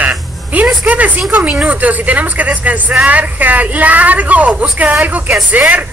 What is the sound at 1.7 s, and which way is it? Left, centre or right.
Speech, right.